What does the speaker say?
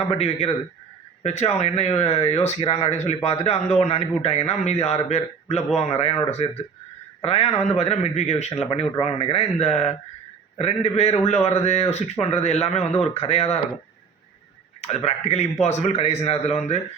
பணப்பட்டி வைக்கிறது வச்சு அவங்க என்ன யோசிக்கிறாங்க அப்படின்னு சொல்லி பார்த்துட்டு அங்கே ஒன்று அனுப்பி விட்டாங்கன்னா மீதி 6 பேர் உள்ளே போவாங்க ரயானோட சேர்த்து. ரயானை வந்து பார்த்தீங்கன்னா மிட் வீக் எவிக்ஷனில் பண்ணி விட்ருவாங்கன்னு நினைக்கிறேன். இந்த 2 பேர் உள்ளே வர்றது, சுவிட்ச் பண்ணுறது எல்லாமே வந்து ஒரு கதையாக தான் இருக்கும். அது ப்ராக்டிக்கலி இம்பாசிபிள். கடைசி நேரத்தில் வந்து.